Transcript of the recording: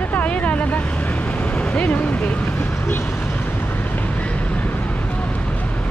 Tayo lalabas. Ayun yung gate.